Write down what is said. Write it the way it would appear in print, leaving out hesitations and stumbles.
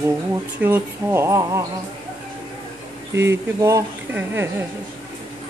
有石纸，伊无客。